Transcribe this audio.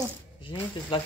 Gente, esse daqui.